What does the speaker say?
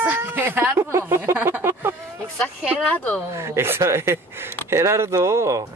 Gerardo. Exagerado. Gerardo.